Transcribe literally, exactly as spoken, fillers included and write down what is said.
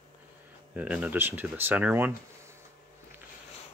in addition to the center one.